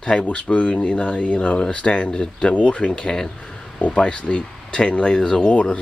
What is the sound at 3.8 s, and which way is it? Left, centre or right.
Speech, left.